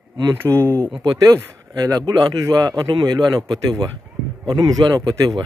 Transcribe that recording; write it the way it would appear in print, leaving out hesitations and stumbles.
Mtu mpotevu ailagula wantu jua wantu mwelewa na upotevu, wantu mjua na upotevu.